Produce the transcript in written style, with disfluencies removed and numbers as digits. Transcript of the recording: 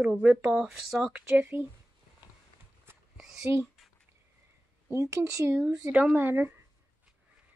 Little rip-off sock Jeffy. See? You can choose, it don't matter.